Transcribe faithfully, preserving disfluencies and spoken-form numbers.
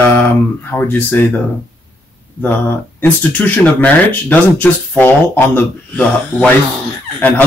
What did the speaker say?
Um, how would you say, the the institution of marriage doesn't just fall on the, the wife and husband.